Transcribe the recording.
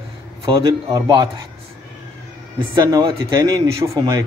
فاضل 4 تحت. نستنى وقت تاني نشوفهم.